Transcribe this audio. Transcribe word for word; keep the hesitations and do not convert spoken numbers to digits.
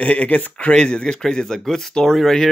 It gets crazy. It gets crazy. It's a good story right here.